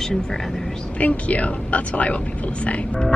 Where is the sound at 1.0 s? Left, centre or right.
Left.